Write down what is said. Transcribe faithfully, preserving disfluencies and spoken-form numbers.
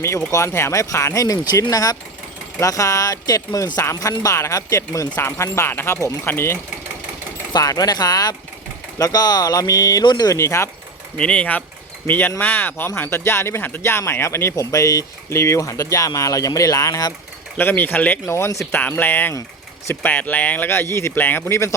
มีอุปกรณ์แถมให้ผ่านให้ หนึ่ง ชิ้นนะครับ ราคา เจ็ดหมื่นสามพัน บาทนะครับ เจ็ดหมื่นสามพัน บาทนะครับผมคันนี้ ฝากด้วยนะครับ แล้วก็เรามีรุ่นอื่นอีกครับ มีนี่ครับ มียันมาพร้อมหางตัดหญ้านี่เป็นหางตัดหญ้าใหม่ครับ อันนี้ผมไปรีวิวหางตัดหญ้ามาเรายังไม่ได้ล้างนะครับ แล้วก็มีคันเล็กโน้น สิบสาม แรง สิบแปด แรงแล้วก็ ยี่สิบ แรงครับพวกนี้เป็น